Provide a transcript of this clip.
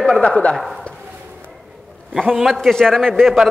पर्दा खुदा है। मोहम्मद के शहर में बेपर्दा।